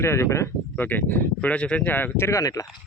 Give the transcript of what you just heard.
చెప్పినా. ఓకే, చూడొచ్చు ఫ్రెండ్స్, తిరగాను ఇట్లా.